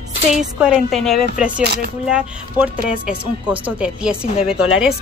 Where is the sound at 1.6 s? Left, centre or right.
Right.